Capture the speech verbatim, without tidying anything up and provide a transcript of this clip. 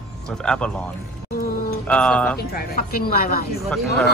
With abalone. Uh, Fucking Y Y. Fucking.